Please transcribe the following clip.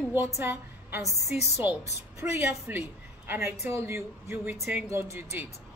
Water and sea salt prayerfully, and I tell you, you will thank God you did.